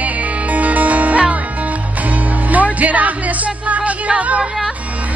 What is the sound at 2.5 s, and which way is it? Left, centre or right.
Music, right.